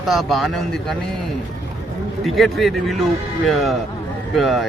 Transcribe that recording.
బాగానే ఉంది కానీ టికెట్ రేట్ వీళ్ళు.